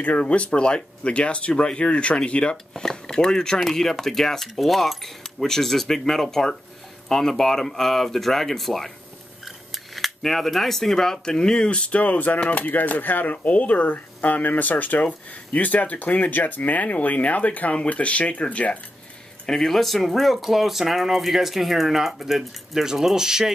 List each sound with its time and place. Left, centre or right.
0.0 s speech: left
2.5 s speech: centre
9.4 s cutlery: centre; by 12.0 s left
12.0 s speech: left
19.4 s speech: centre